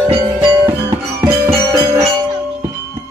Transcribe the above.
(no speech)